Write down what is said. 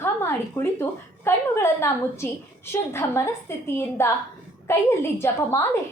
ಮಾಡಿ ಕುಳಿತು ಕಣ್ಣುಗಳನ್ನು ಮುಚ್ಚಿ ಶುದ್ಧ ಮನಸ್ಥಿತಿಯಿಂದ ಕೈಯಲ್ಲಿ ಜಪಮಾಲೆ.